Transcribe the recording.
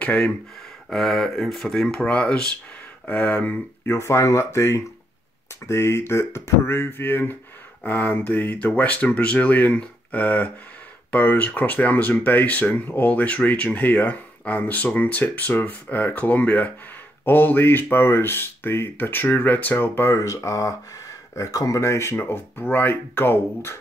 came in for the Imperatas. You'll find that the Peruvian and the Western Brazilian boas across the Amazon basin, all this region here, and the southern tips of Colombia, all these boas, the true red-tailed boas, are a combination of bright gold.